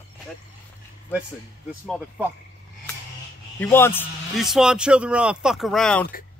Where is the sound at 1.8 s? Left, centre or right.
Centre.